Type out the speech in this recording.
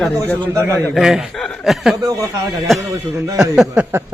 হ্যাঁ।